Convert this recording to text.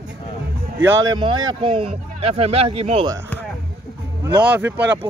E a Alemanha com Effenberg e Moller. 9 para Portugal.